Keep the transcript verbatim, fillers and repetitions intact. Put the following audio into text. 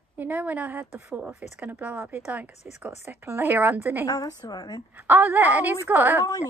You know when I had the thought of it's going to blow up, it don't, because it's got a second layer underneath. Oh, that's all right then. Oh, look, oh, and it's got, got a...